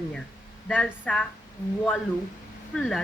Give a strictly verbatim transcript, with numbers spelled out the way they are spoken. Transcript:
Niya dahil sa walo flood.